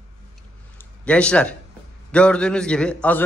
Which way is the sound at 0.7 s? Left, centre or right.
Centre.